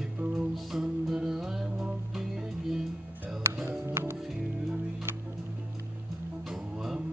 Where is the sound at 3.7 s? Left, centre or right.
Right.